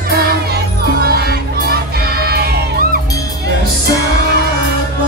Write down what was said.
และสัก